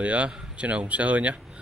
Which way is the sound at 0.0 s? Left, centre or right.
Right.